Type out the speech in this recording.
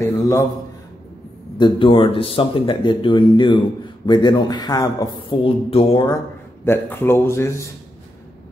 They love the door. There's something that they're doing new where they don't have a full door that closes.